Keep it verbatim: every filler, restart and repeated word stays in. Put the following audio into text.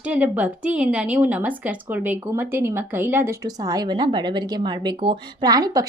ಅಷ್ಟೇ ಅಲ್ಲದೆ ಭಕ್ತಿಯಿಂದ ನೀವು ನಮಸ್ಕರಿಸ್ಕೊಳ್ಬೇಕು ಮತ್ತು ನಿಮ್ಮ ಕೈಲಾದಷ್ಟು ಸಹಾಯವನ್ನು ಬಡವರಿಗೆ ಮಾಡಬೇಕು. ಪ್ರಾಣಿ ಪಕ್ಷಿ.